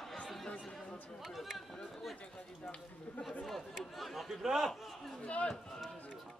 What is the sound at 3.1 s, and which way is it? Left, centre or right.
Chatter, left.